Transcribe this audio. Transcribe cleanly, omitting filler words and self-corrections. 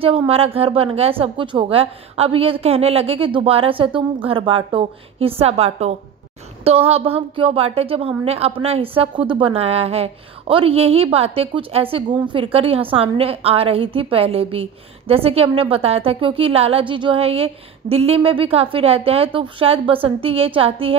जब हमारा घर बन गया, सब कुछ हो गया, अब ये कहने लगे कि दोबारा से तुम घर बांटो, हिस्सा बांटो। तो अब हम क्यों बांटे जब हमने अपना हिस्सा खुद बनाया है। और यही बातें कुछ ऐसे घूम फिर कर यहाँ सामने आ रही थी पहले भी, जैसे कि हमने बताया था, क्योंकि लाला जी जो है ये दिल्ली में भी काफ़ी रहते हैं, तो शायद बसंती ये चाहती है।